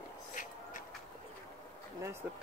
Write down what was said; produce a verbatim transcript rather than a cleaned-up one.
And that's the